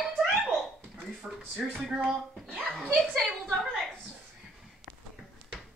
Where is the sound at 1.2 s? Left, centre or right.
Centre.